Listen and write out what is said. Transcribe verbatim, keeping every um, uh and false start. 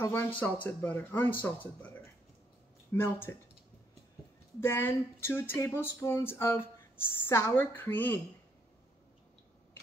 Of unsalted butter, unsalted butter, melted. Then two tablespoons of sour cream.